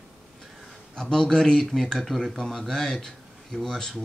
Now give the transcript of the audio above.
Об алгоритме, который помогает его освоить.